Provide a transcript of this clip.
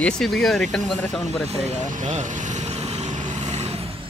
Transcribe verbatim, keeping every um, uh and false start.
A C ಬಿಗೆ return ಬಂದರೆ sound ಬರುತ್ತೆ ಈಗ. ಹಾಂ.